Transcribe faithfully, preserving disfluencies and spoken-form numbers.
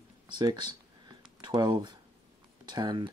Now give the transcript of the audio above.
six, twelve, ten.